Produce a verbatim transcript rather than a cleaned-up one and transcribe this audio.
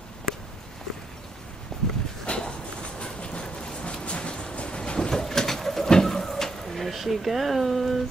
There she goes.